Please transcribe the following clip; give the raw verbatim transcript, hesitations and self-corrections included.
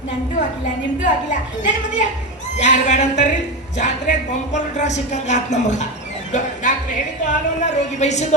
ನಂದು ಆಗಿಲ್ಲ, ನಿಮ್ದು ಆಗಿಲ್ಲ, ನನ್ನ ಮದುವೆ. ಯಾರು ಬೇಡ ಅಂತಾರ್ರಿ? ಜಾತ್ರೆಗೆ ಬಂಪರ್ ಡ್ರಾ ಸಿಕ್ಕಂಗ ಆತ್ ನಮಗ. ಡಾಕ್ಟರ್ ಹೇಳಿದ್ದು ಹಾಲನ್ನ, ರೋಗಿ ಬಯಸಿದ್ದು.